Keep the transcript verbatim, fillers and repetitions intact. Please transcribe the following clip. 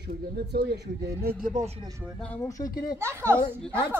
شویده، نه چای شویده، نه لباس شویده، نه عموم شویده کنه. هر.